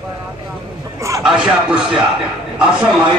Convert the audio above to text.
अशा कुस्त्या असं माहित.